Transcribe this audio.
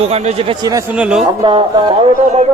দোকান রয়েছে, এটা চেনাশোনা লোক। আমরা 12টা।